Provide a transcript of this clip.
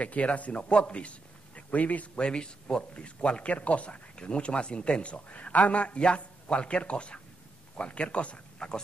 Que quieras, sino quodvis, de quibis, quevis, quodvis, cualquier cosa, que es mucho más intenso. Ama y haz cualquier cosa, la cosa.